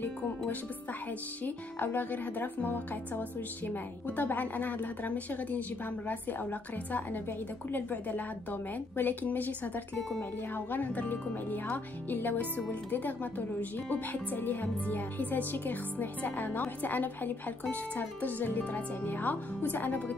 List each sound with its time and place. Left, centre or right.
1.4 s speech: left